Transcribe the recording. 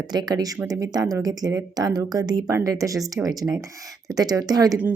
तर एका डिशमध्ये मी तांदूळ घेतलेले आहेत. तांदूळ कधीही पांढरे तसेच ठेवायचे नाहीत. तर त्याच्यावरती हळदी कुंकू.